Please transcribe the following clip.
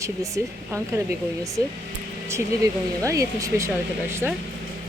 Çillisi, Ankara begonyası, çilli begonyalar 75 arkadaşlar.